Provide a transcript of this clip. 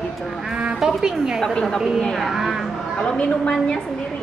Gitu. Topping ya itu. Toppingnya ya. Kalau minumannya sendiri?